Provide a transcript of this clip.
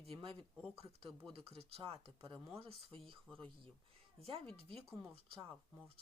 Підійме він окрик та буде кричати, переможе своїх ворогів. Я від віку мовчав, мовчав.